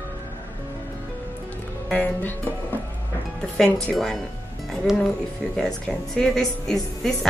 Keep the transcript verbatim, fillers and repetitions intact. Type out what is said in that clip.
And the Fenty one. I don't know if you guys can see this. Is this.